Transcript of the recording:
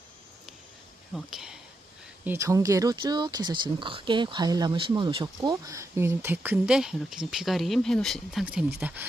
이렇게 이 경계로 쭉 해서 지금 크게 과일나무 심어 놓으셨고, 여기 지금 데크인데 이렇게 지금 비가림 해 놓으신 상태입니다.